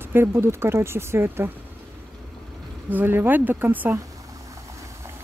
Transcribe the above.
Теперь будут, короче, все это заливать до конца.